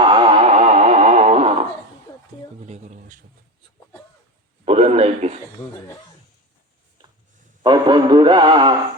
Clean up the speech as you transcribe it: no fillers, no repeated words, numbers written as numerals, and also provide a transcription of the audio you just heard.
বুঝেন নাই কিছু? ও বন্ধুরা।